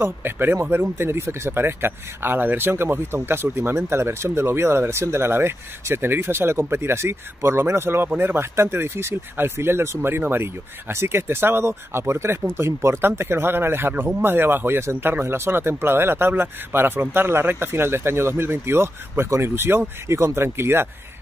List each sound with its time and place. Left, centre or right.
0.0 s speech: right